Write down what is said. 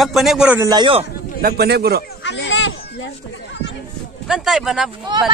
Nak pane goro la yo. Nak pane goro. Bantai bana.